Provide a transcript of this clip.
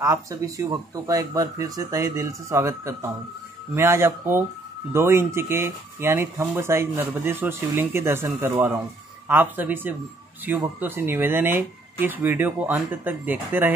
आप सभी शिव भक्तों का एक बार फिर से तहे दिल से स्वागत करता हूं। मैं आज आपको 2 इंच के यानी थंब साइज नर्मदेश्वर शिवलिंग के दर्शन करवा रहा हूं। आप सभी से शिव भक्तों से निवेदन है कि इस वीडियो को अंत तक देखते रहे।